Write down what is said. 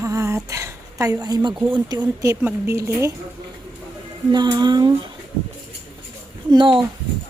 At tayo ay mag-uunti-unti magbili ng no.